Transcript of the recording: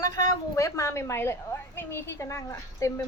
นะคะวูเวฟมาใหม่ๆเลยเอ้ยไม่มีที่จะนั่งละเต็มไป